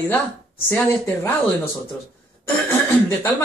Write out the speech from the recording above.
Sea desterrado de nosotros. De tal